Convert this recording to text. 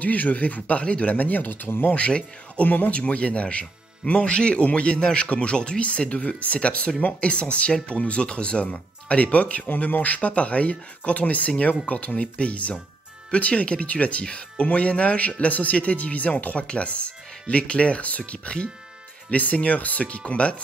Je vais vous parler de la manière dont on mangeait au moment du Moyen Âge. Manger au Moyen Âge comme aujourd'hui, c'est absolument essentiel pour nous autres hommes. À l'époque, on ne mange pas pareil quand on est seigneur ou quand on est paysan. Petit récapitulatif. Au Moyen Âge, la société est divisée en trois classes. Les clercs, ceux qui prient, les seigneurs, ceux qui combattent,